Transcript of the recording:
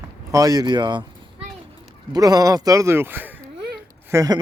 Hayır ya. Hayır. Buranın anahtarı da yok.